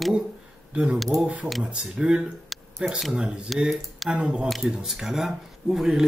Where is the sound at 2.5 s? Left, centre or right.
Centre.